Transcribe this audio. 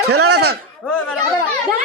ছেলেরা থাক।